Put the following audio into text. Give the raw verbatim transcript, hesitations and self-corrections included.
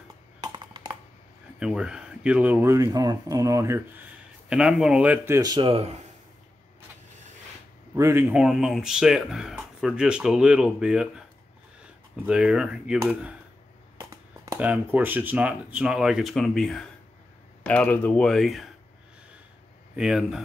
And we'll get a little rooting hormone on here. And I'm gonna let this uh, rooting hormone set for just a little bit there. Give it time. Of course, it's not, it's not like it's gonna be out of the way. And